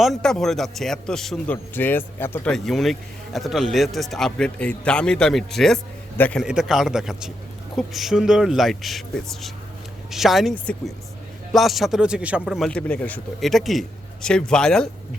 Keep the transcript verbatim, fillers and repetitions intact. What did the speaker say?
মনটা ভরে যাচ্ছে, এত সুন্দর ড্রেস, এতটা ইউনিক, এতটা লেটেস্ট আপডেট এই দামি দামি ড্রেস। দেখেন, এটা কালার দেখাচ্ছি, খুব সুন্দর light paste shining sequence, plus সাথে রয়েছে কি সম্পূর্ণ মাল্টিমিনাকারি সুতো। এটা কি সেই ভাইরাল।